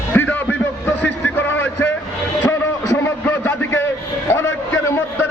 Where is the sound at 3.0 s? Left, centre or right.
Left.